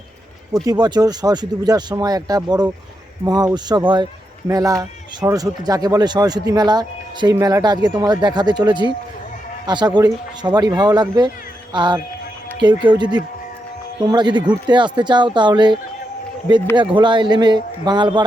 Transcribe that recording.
প্রতি বছর সরস্বতী পূজার সময় একটা বড় মহা উৎসব হয়, মেলা, সরস্বতী যাকে বলে সরস্বতী মেলা। সেই মেলাটা আজকে তোমাদের দেখাতে চলেছি। আশা করি সবারই ভালো লাগবে। আর কেউ কেউ যদি তোমরা যদি ঘুরতে আসতে চাও তাহলে বেদবিয়া ঘোলায় নেমে বাঙালপাড়া।